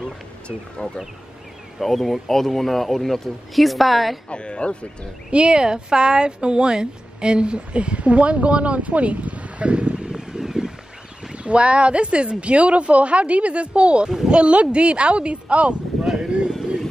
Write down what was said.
Two. Okay. The older one, old enough to. He's 5. Oh, perfect then. Yeah, 5 and 1, and 1 going on 20. Wow, this is beautiful. How deep is this pool? It looked deep. I would be, oh. Right, it is deep.